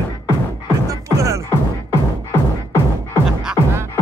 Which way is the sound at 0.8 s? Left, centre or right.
Right.